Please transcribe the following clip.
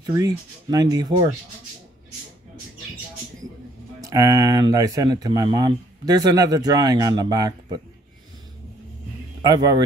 394. And I sent it to my mom. There's another drawing on the back, but I've already